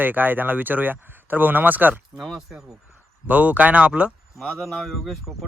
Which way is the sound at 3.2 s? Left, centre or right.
Right.